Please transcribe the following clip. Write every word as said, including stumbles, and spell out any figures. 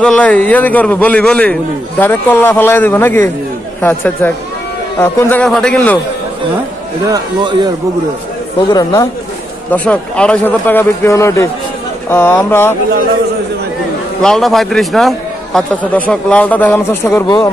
ইয়ে করবো, বলি বলি ডাইরেক্ট কল্লা ফেলাই দিব নাকি? আচ্ছা আচ্ছা, কোন জায়গায় ফাটে কিনলো? এটা বগুড়া। বগুড়ার না? দর্শক আড়াইশ হাজার টাকা বিক্রি হলো এটি। আমরা লালটা পঁয়ত্রিশ না? আচ্ছা আচ্ছা দর্শক লালটা দেখানোর চেষ্টা করবো।